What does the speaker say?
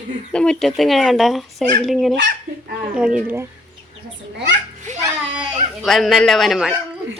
ഇത് മുറ്റത്ത് ഇങ്ങനെ കണ്ട സൈഡിലിങ്ങനെ വാങ്ങിയില്ലേ, വന്നല്ല വനമാല.